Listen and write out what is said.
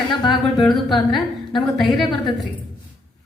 ಎಲ್ಲ ಭಾಗಗಳು ಬೆಳೆದಪ್ಪ ಅಂದ್ರೆ ನಮ್ಗೆ ಧೈರ್ಯ ಬರ್ತೈತ್ರಿ.